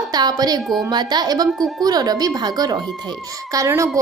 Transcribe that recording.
ତାପରେ ଗୋମାତା ଏବଂ କୁକୁରର ବି ଭାଗ ରହିଥାଏ, କାରଣ।